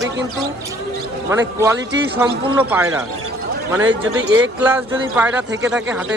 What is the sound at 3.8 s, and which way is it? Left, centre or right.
Speech, right.